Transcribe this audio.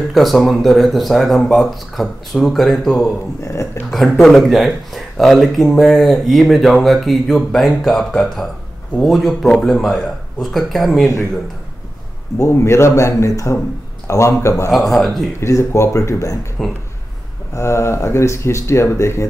का समंदर है, तो शायद हम बात शुरू करें तो घंटों लग जाए, लेकिन मैं जाऊंगा कि जो बैंक का आपका था, वो जो प्रॉब्लम आया, उसका क्या मेन रीज़न था? वो मेरा बैंक नहीं था, अवाम का बैंक। हाँ जी। It is a cooperative bank. अगर इसकी हिस्ट्री आप देखें।